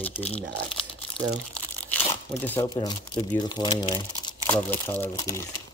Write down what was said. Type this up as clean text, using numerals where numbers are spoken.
They did not. So we'll just open them. They're beautiful anyway. Love the color with these.